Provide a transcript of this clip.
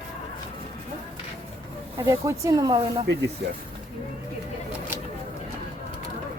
А в яку ціну малина? 50.